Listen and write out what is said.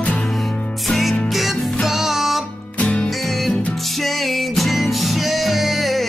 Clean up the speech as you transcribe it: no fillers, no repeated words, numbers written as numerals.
Taking form and changing shape.